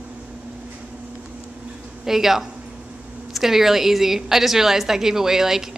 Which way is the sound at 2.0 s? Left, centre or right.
Centre.